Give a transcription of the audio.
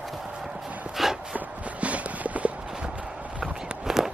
Go get.